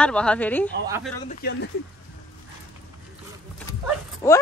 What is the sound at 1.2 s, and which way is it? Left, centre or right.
Speech, left.